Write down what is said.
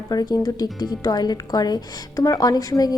তারপরে কিন্তু টিকটিকি টয়লেট করে। তোমার অনেক সময়।